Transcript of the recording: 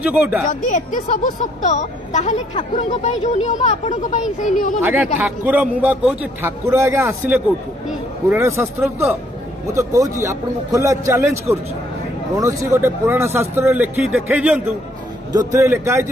କୋଉଟା? ଯଦି ଏତେ ସବୁ ସତ, ତାହେଲେ ଠାକୁରଙ୍କ ପାଇଁ ଯୋଉ ନିୟମ, ଆପଣଙ୍କ ପାଇଁ ସେଇ ନିୟମ ଆଜ୍ଞା ଠାକୁର, ମୁଁ ବା କହୁଛି, ଠାକୁର ଆଜ୍ଞା ଆସିଲେ କୋଉଠୁ? ପୁରାଣ ଶାସ୍ତ୍ର ତ। ମୁଁ ତ କହୁଛି, ଆପଣଙ୍କୁ ଖୋଲା ଚ୍ୟାଲେଞ୍ଜ କରୁଛି, କୌଣସି ଗୋଟେ ପୁରାଣ ଶାସ୍ତ୍ରରେ ଲେଖି ଦେଖେଇ ଦିଅନ୍ତୁ ଯୋଉଥିରେ ଲେଖା ହେଇଛି।